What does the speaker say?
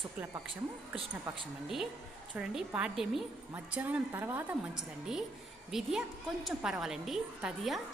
శుక్లపక్షము, కృష్ణపక్షం అండి. చూడండి, పాడ్యమి మధ్యాహ్నం తర్వాత మంచిదండి. విద్య కొంచెం పర్వాలండి. తదియ.